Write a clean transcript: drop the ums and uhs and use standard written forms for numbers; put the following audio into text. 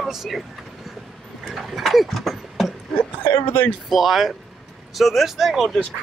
Everything's flying. So this thing will just